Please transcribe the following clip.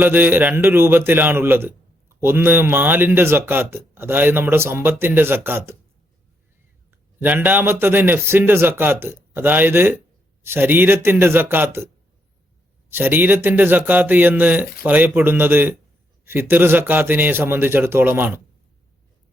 രണ്ട് രൂപത്തിലാണുള്ളത്. ഒന്ന് മാലിന്റെ സക്കാത്ത്, അതായത് നമ്മുടെ സമ്പത്തിന്റെ സക്കാത്ത്. രണ്ടാമത്തത് നഫ്സിന്റെ സക്കാത്ത്, അതായത് ശരീരത്തിന്റെ സക്കാത്ത്. ശരീരത്തിന്റെ സക്കാത്ത് എന്ന് പറയപ്പെടുന്നത് ഫിത്ർ സക്കാത്തിനെ സംബന്ധിച്ചിടത്തോളമാണ്.